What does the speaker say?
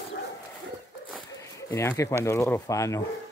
E neanche quando loro fanno.